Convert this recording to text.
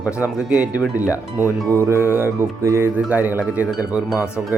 പക്ഷെ നമുക്ക് കയറ്റി വിടില്ല. മുൻകൂർ ബുക്ക് ചെയ്ത് കാര്യങ്ങളൊക്കെ ചെയ്താൽ ചിലപ്പോൾ ഒരു മാസമൊക്കെ.